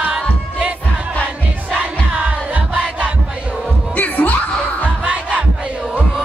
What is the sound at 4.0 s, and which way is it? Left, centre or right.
Music, left.